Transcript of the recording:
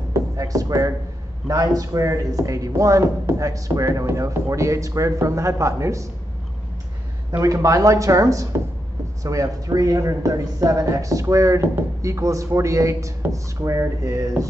X squared. 9 squared is 81, x squared, and we know 48 squared from the hypotenuse. Then we combine like terms. So we have 337x squared equals 48 squared is